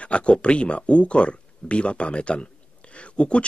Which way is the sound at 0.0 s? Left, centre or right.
Left.